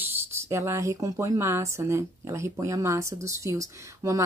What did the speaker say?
Ela recompõe massa, né? Ela repõe a massa dos fios. Uma